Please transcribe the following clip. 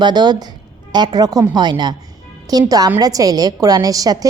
ইবাদত একরকম হয় না, কিন্তু আমরা চাইলে কোরআনের সাথে।